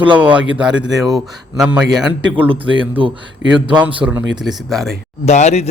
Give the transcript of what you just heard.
ಸುಲಭವಾಗಿ ದಾರಿದ್ರ್ಯವು ನಮಗೆ ಅಂಟಿಕೊಳ್ಳುತ್ತದೆ ಎಂದು ವಿದ್ವಾಂಸರು ನಮಗೆ ತಿಳಿಸಿದ್ದಾರೆ. ದಾರಿದ್ರ್ಯ.